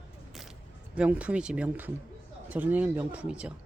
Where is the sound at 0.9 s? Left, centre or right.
Centre.